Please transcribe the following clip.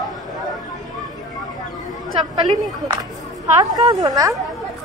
चप्पल ही नहीं खोल, हाथ कहाँ धोना?